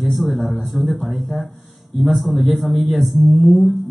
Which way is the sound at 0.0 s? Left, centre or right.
Centre.